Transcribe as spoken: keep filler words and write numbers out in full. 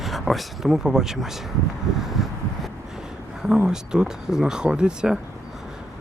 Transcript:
Ось, тому побачимось. А ось тут знаходиться.